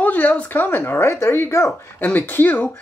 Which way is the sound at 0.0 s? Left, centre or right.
Left.